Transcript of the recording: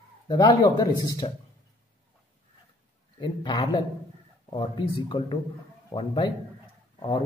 The value of the resistor in parallel, Rp is equal to 1 by R.